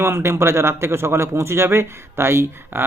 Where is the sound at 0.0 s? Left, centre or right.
Right.